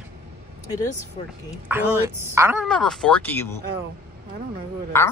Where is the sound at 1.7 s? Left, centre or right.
Centre.